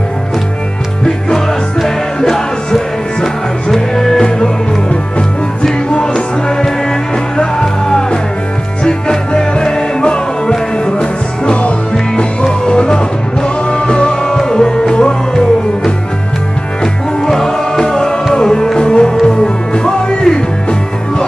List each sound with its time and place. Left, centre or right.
2.1 s music: centre
7.3 s music: centre